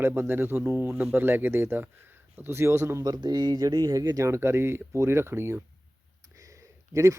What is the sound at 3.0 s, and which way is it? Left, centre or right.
Speech, right.